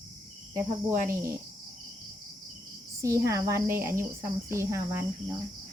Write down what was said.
แต่ผักบัวนี่ 4-5 วันเด้ อายุส่ำ 4-5 วันพี่น้อง